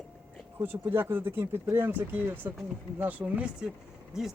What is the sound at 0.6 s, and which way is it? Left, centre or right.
Speech, right.